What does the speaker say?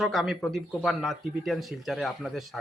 আমি প্রদীপ কুমার নাথ, TV10 শিলচরে আপনাদের।